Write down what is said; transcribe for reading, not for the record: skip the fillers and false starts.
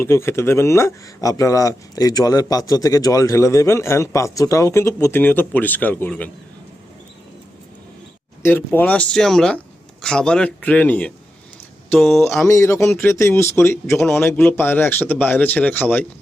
কেউ খেতে দেবেন না। আপনারা এই জলের পাত্র থেকে জল ঢেলে দেবেন অ্যান্ড পাত্রটাও কিন্তু প্রতিনিয়ত পরিষ্কার করবেন। এরপর আসছি আমরা খাবারের ট্রে নিয়ে। তো আমি এরকম ট্রেতে ইউজ করি যখন অনেকগুলো পায়রা একসাথে বাইরে ছেড়ে খাওয়াই।